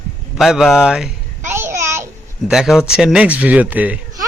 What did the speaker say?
Bye bye. Bye bye. দেখা হচ্ছে next ভিডিওতে।